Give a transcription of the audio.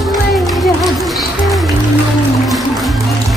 为了什么？